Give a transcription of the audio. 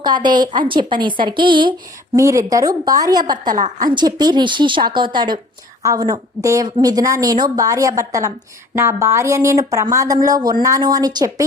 కాదే అని చెప్పనేసరికి మీరిద్దరూ భార్యాభర్తలా అని చెప్పి రిషి షాక్ అవుతాడు. అవును దేవ్, మిథున నేను భార్యాభర్తలం. నా భార్య నేను ప్రమాదంలో ఉన్నాను అని చెప్పి.